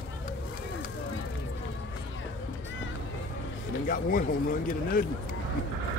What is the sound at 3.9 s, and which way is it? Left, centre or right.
Speech, left.